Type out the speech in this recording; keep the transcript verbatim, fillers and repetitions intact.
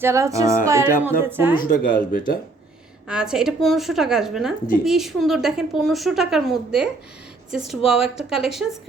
যারা হচ্ছে স্কোয়ারের এটা আপনার মধ্যে চায়। পনেরোশো টাকা আসবে এটা। আচ্ছা, এটা পনেরোশো টাকা আসবে না? খুবই সুন্দর, দেখেন পনেরোশো টাকার মধ্যে জাস্ট ওয়াও একটা কালেকশন।